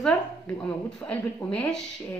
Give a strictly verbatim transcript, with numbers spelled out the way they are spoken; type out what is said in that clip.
بيبقى موجود في قلب القماش.